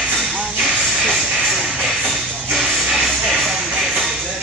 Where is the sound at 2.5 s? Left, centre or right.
Centre.